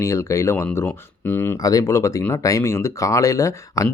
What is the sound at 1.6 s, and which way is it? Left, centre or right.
Speech, left.